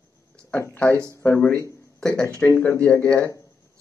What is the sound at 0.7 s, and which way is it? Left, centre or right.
Speech, left.